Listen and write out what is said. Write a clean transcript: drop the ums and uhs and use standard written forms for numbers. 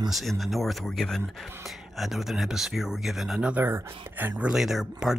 In the north were given, Northern Hemisphere were given another, and really they're part.